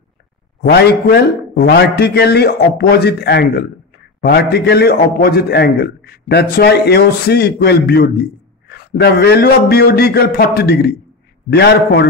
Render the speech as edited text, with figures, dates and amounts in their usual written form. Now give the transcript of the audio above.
Why equal? Vertically opposite angle. Vertically opposite angle. That's why AOC equal BOD. The value of BOD equal 40 degree. Therefore,